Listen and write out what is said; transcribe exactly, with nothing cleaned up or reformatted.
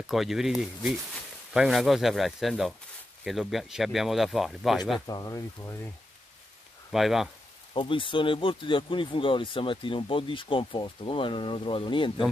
Cogli, vedi, vi, fai una cosa presto, andò, che dobbiamo, ci abbiamo da fare, vai, va. Spettacolo, vedi fuori. Vai, va. Ho visto nei porti di alcuni fungaioli stamattina un po' di sconforto, come non hanno trovato niente? Non.